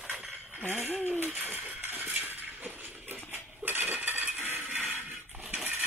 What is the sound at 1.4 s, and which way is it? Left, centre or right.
Rattle, right.